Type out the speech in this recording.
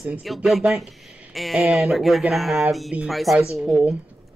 Into the Guild Bank, and we're gonna have the prize pool.